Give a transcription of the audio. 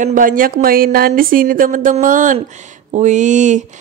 Banyak mainan di sini teman-teman. Wih.